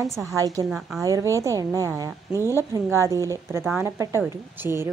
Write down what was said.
സഹായിക്കുന്ന ആയുർവേദ എണ്ണയായ നീലഭൃംഗാദിയിലെ പ്രധാനപ്പെട്ട ഒരു ചേരുവ.